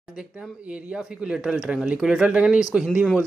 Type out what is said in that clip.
देखते हैं हम area of equilateral triangle. Equilateral triangle नहीं, इसको हिंदी में बोलते।